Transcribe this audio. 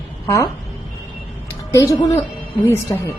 हा तेजगुण भूयिष्ठ आहे.